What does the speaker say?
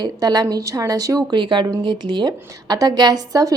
त्याला मी छान अशी उकळी काढून घेतली आहे. आता गॅसचा